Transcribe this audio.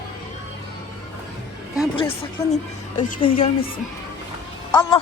Ben buraya saklanayım. Öykü beni görmesin. Allah.